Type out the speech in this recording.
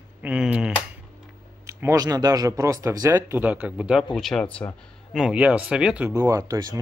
Можно даже просто взять туда, как бы, да, получается. Ну, я советую, бывает, то есть.